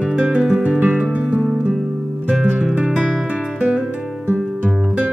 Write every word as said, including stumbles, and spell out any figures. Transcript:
(no speech)